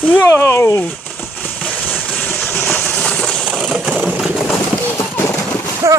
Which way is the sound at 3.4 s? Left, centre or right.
Centre.